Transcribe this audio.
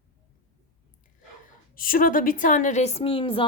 Şurada bir tane resmi imza.